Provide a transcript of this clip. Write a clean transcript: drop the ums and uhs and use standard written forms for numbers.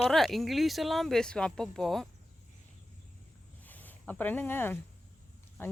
இங்கிலீஷெல்லாம் பேசுவேன் அப்பப்போ. அப்புறம் என்னங்க?